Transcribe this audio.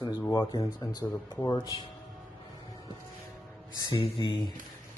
As we walk into the porch, see the